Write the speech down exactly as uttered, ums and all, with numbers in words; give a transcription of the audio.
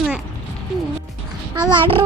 ആ വാട്ടർ.